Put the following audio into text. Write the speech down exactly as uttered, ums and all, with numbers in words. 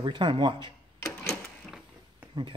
Every time, watch. Okay.